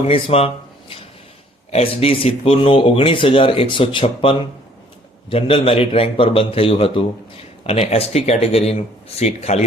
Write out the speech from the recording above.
19માં SD સિદ્ધપુરનું 19,156 general merit rank પર બંધ થયું હતું અને એસટી કેટેગરીની સીટ ખાલી.